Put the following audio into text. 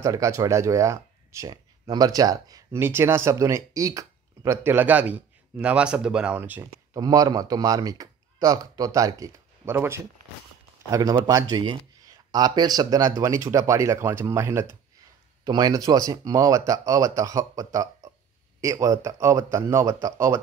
તડકા છોડ્યા જોયા છે. નંબર 4, નીચેના શબ્દોને ઈક પ્રત્યય લગાવી નવા શબ્દ બનાવવાનો છે. તો મર્મ તો માર્મિક, તક તો તાર્કિક. બરોબર છે. આગળ નંબર 5 જોઈએ. આપેલ શબ્દના ધ્વનિ છૂટા પાડી લખવાના છે. મહેનત, તો મહેનત શું હશે? મ વત્તા અ વત્તા હ વત્તા એ વત્તા અ વત્તા ન વત્તા અ.